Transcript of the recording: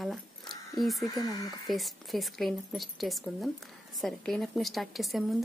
చాలా ఈజీగా మనం ఒక ఫేస్ క్లీనప్ని చేసుకుందాం. సరే, క్లీనప్ని స్టార్ట్ చేసే ముందు.